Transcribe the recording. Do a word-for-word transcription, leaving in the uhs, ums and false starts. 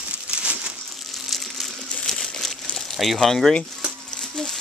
Are you hungry?